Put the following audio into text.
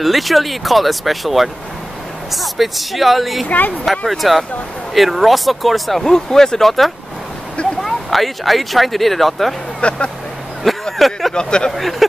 Literally called a special one. Speciale Aperta in Rosso Corsa. Who has a daughter? Are you trying to date a daughter? You want to date the daughter?